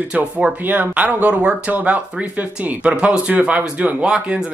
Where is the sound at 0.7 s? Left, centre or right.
Right.